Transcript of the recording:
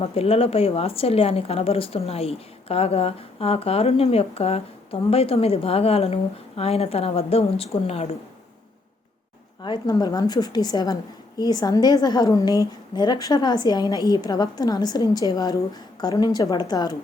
పిల్లలపై వాత్సల్యాన్ని కనబరుస్తున్నాయి. కాగా ఆ కారుణ్యం యొక్క 99 భాగాలను ఆయన తన వద్ద ఉంచుకున్నాడు. ఆయత్ నంబర్ 157. ఈ సందేశహరుణ్ణి, నిరక్షరాస్య అయిన ఈ ప్రవక్తను అనుసరించేవారు కరుణించబడతారు.